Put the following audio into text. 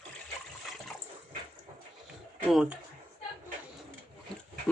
От.